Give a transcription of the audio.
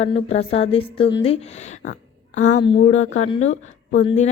కన్ను ప్రసాదిస్తుంది. ఆ మూడో కన్ను పొందిన.